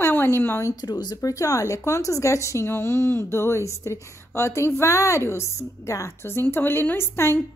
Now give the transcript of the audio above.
É um animal intruso, porque olha, quantos gatinhos? Um, dois, três. Ó, tem vários gatos, então ele não está.